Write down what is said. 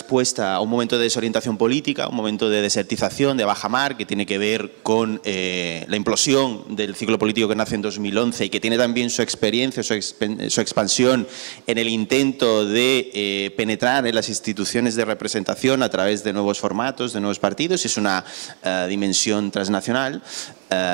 Respuesta a un momento de desorientación política, un momento de desertización, de bajamar, que tiene que ver con la implosión del ciclo político que nace en 2011 y que tiene también su experiencia, su expansión en el intento de penetrar en las instituciones de representación a través de nuevos formatos, de nuevos partidos. Es una dimensión transnacional.